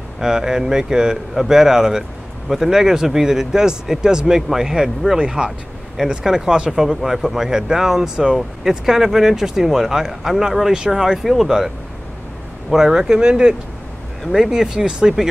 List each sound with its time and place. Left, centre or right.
0.2 s speech: centre
6.2 s speech: centre
12.7 s speech: centre